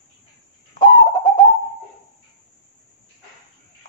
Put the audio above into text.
(no speech)